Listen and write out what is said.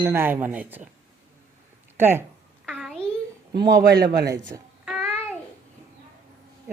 नाही म्हणायचं काय? आई. मोबाईलला म्हणायचं. आई.